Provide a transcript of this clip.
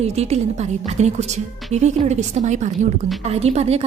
എഴുതിയിട്ടില്ലെന്ന് പറയുന്നു. അതിനെക്കുറിച്ച് വിവേകിനോട് വിശദമായി പറഞ്ഞു കൊടുക്കുന്നു. ആര്യൻ പറഞ്ഞ.